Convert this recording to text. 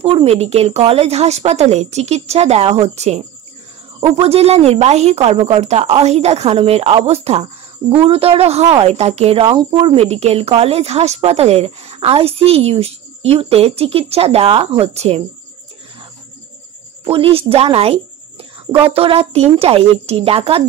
Medical college হাসপাতালে চিকিৎসা দেওয়া হচ্ছে। উপজেলা নির্বাহী কর্মকর্তা অহিদা খানমের অবস্থা গুরুতর হওয়ায় তাকে রংপুর মেডিকেল কলেজ হাসপাতালের আইসিইউতে চিকিৎসা দেওয়া হচ্ছে। পুলিশ জানায়, গত রাত 3টায় একটি ডাকাত।